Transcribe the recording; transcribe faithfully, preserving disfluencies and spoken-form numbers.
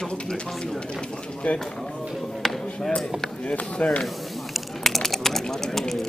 Okay. Yes, sir.